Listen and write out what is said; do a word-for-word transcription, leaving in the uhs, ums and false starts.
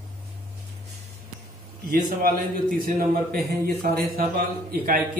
ये सवाल हैं जो तीसरे नंबर पे हैं, ये सारे सवाल इकाई के।